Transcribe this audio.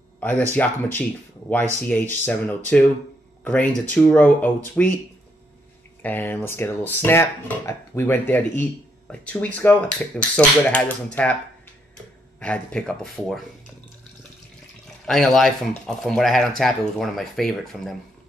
I guess Yakima Chief, YCH 702. Grains of Turo, oats, wheat. And let's get a little snap. We went there to eat like 2 weeks ago. It was so good. I had this on tap. I had to pick up a 4. I ain't gonna lie, from what I had on tap, it was one of my favorite from them.